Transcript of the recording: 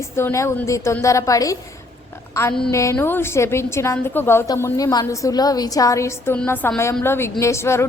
ఉంది. తొందరపడి నేను శపించినందుకు గౌతముని మనసులో విచారిస్తున్న సమయంలో విఘ్నేశ్వరుడు.